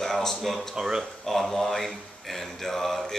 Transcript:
The house looked Oh, really? online, and